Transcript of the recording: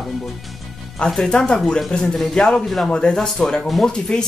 Ball. Altrettanta cura è presente nei dialoghi della modalità storia, con molti face.